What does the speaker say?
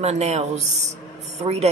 My nails 3 days.